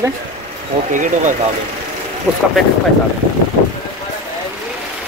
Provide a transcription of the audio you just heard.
वो पैकेटों का हिसाब है। उसका पैकेट का हिसाब है।